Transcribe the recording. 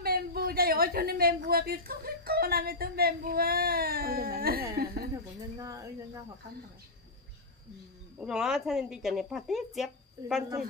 Bamboo cho ôi cho nên bamboo cái con là mấy tấm bamboo. Rồi thân đi cho nên phát tiếp tiếp ban.